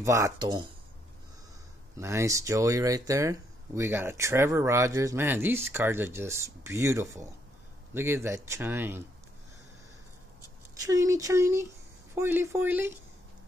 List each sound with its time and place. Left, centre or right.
0.0 s speech: centre
2.0 s speech: centre
10.7 s speech: centre